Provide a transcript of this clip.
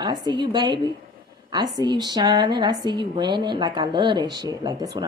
I see you, baby. I see you shining. I see you winning. Like, I love that shit. Like, that's what